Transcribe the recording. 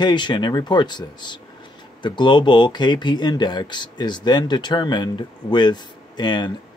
And reports this. The global Kp index is then determined with an